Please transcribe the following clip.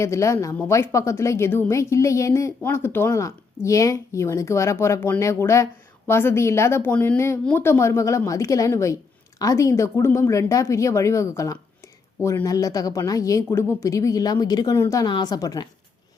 நம்ம ஒய்ஃப் பக்கத்தில் எதுவுமே இல்லையேன்னு உனக்கு தோணலாம். ஏன் இவனுக்கு வரப்போகிற பொண்ணே கூட வசதி இல்லாத பொண்ணுன்னு மூத்த மருமகளை மதிக்கலைன்னு வை, அது இந்த குடும்பம் ரெண்டா பிரிய வழிவகுக்கலாம். ஒரு நல்ல தகப்பனா என் குடும்பம் பிரிவு இல்லாமல் இருக்கணும்னு தான் நான் ஆசைப்படுறேன்.